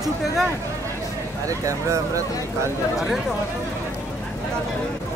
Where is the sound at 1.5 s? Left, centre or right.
Right.